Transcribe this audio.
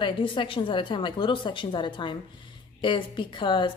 I do sections at a time, like little sections at a time, is because